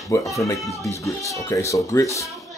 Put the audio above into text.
But I'm gonna make these grits. Okay, so grits.